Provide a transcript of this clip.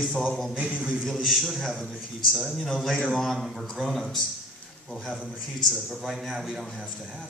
Thought, well, maybe we really should have a mechitzah. And, you know, later on when we're grown-ups, we'll have a mechitzah. But right now we don't have to have